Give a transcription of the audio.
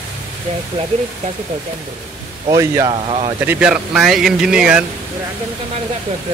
Yang sebelah kiri kasih bau camber. Oh iya, jadi biar naikin gini kan. Gerakan kan paling nggak 12.